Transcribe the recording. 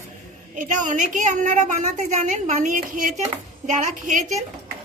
এটা অনেকেই আপনারা বানাতে জানেন, বানিয়ে খেয়েছেন, যারা খেয়েছেন।